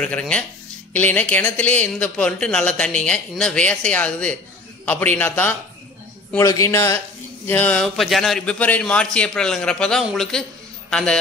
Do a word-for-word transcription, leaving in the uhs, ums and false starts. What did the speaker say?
இருக்கிறேங்க. இல்லைன்னா கிணத்துலேயே இருந்தப்போ வந்துட்டு நல்ல தண்ணிங்க. இன்னும் வேசை ஆகுது அப்படின்னா தான் உங்களுக்கு இன்னும் இப்போ ஜனவரி, பிப்ரவரி, மார்ச், ஏப்ரலுங்கிறப்ப தான் உங்களுக்கு அந்த.